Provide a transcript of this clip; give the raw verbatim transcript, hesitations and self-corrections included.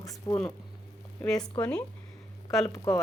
Spoon వేసుకొని కలుపుకోవాలి.